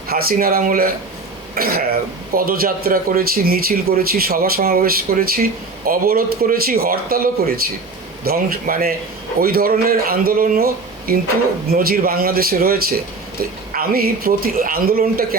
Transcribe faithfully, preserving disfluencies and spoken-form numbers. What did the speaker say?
হাসিনার আমলে পদযাত্রা করেছি, মিছিল করেছি, সভা সমাবেশ করেছি, অবরোধ করেছি, হরতালও করেছি। ধ্বংস মানে ওই ধরনের আন্দোলনও কিন্তু নজির বাংলাদেশে রয়েছে। তো আমি প্রতি আন্দোলনটা।